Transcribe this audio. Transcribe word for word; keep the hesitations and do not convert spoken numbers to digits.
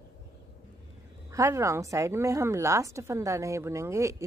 हर wrong side में हम last फंदा नहीं बुनेंगे।